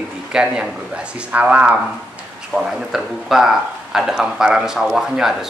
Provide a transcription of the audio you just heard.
Pendidikan yang berbasis alam, sekolahnya terbuka, ada hamparan sawahnya, ada.